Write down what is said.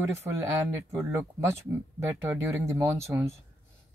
Beautiful and it would look much better during the monsoons.